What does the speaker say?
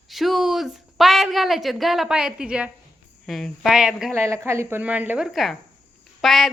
Shoes पायात घालायचेत, घाला पायात तिच्या. पायात घालायला खाली पण मांडलं बरं का पायात.